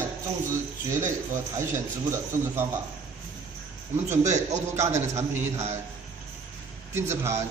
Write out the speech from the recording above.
种植蕨类和苔藓植物的种植方法。我们准备 Auto Garden 的产品一台，定制盘。